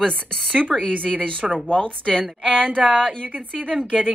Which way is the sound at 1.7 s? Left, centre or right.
Left.